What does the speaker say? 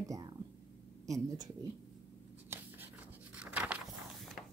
Down in the tree.